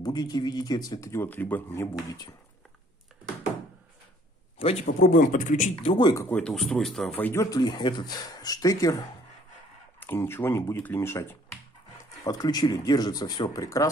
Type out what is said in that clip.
Будете видеть этот светодиод, либо не будете. Давайте попробуем подключить другое какое-то устройство. Войдет ли этот штекер и ничего не будет ли мешать. Подключили, держится все прекрасно.